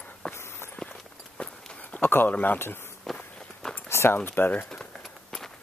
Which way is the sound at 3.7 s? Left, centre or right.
Left.